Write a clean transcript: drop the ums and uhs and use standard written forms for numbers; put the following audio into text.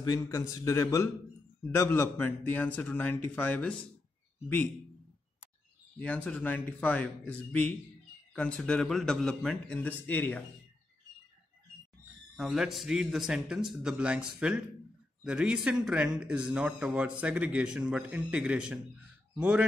Been considerable development. The answer to 95 is B. The answer to 95 is B, considerable development in this area. Now let's read the sentence with the blanks filled. The recent trend is not towards segregation but integration. More